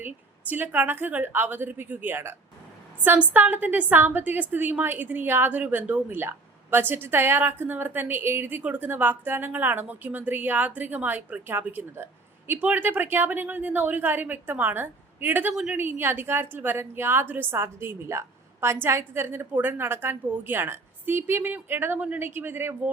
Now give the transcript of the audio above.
ചില കണക്കുകൾ അവതരിപ്പിക്കുകയാണ്. സംസ്ഥാനത്തിന്റെ സാമ്പത്തിക സ്ഥിതിയുമായി ഇതിന് യാതൊരു ബന്ധവുമില്ല. ബജറ്റ് തയ്യാറാക്കുന്നവർ തന്നെ എഴുതി കൊടുക്കുന്ന വാഗ്ദാനങ്ങളാണ് മുഖ്യമന്ത്രി യാന്ത്രികമായി പ്രഖ്യാപിക്കുന്നത്. ഇപ്പോഴത്തെ പ്രഖ്യാപനങ്ങളിൽ നിന്ന് ഒരു കാര്യം വ്യക്തമാണ്: ഇടതുമുന്നണി ഇനി അധികാരത്തിൽ വരാൻ യാതൊരു സാധ്യതയുമില്ല. പഞ്ചായത്ത് തെരഞ്ഞെടുപ്പ് ഉടൻ നടക്കാൻ പോവുകയാണ്. സിപിഎമ്മിനും ഇടതുമുന്നണിക്കുമെതിരെ.